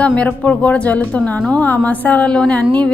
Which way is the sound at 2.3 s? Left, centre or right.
Centre.